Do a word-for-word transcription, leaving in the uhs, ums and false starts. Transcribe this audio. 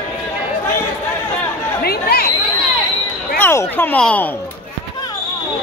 Lean back. Oh, come on.